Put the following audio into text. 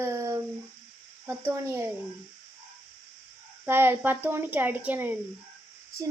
10 മണി കഴിഞ്ഞു. 10 മണിക്ക് അടിക്കണായിരുന്നു. പക്ഷെ.